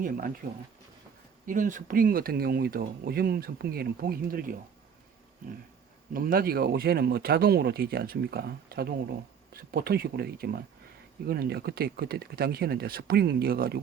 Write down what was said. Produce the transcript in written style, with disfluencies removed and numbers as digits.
게 많죠. 이런 스프링 같은 경우에도 요즘 선풍기에는 보기 힘들죠. 높낮이가 요새는 뭐 자동으로 되지 않습니까? 자동으로 보통식으로 되지만 이거는 이제 그때 그 당시에는 이제 스프링 이어가지고.